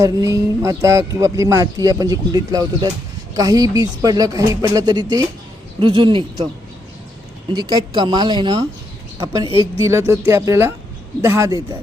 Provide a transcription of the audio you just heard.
धरणी माता किंवा आपली माती आपण जी कुंडीत लावतो, त्यात काही बीज पडलं, काही पडलं तरी ते रुजून निघतं. म्हणजे काय कमाल आहे ना. आपण एक दिलं तर ते आपल्याला 10 देतात.